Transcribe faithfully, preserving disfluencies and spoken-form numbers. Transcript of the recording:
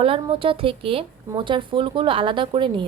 কলার মোচা থেকে মোচার ফুলগুলো আলাদা করে নিয়ে।